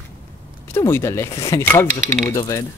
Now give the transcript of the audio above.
פתאום הוא ידלק, אני חייב לבדוק אם הוא עוד עובד.